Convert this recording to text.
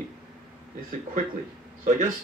They said quickly. So I guess.